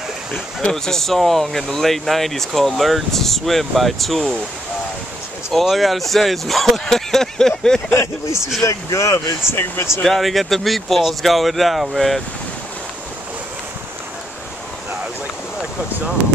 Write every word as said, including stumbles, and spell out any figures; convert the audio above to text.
There was a song in the late nineties called Learn to Swim by Tool. All I gotta say is, At least he's making good of it. He's taking pictures. Gotta get the meatballs going now, man. Nah, I was like, you gotta cook some.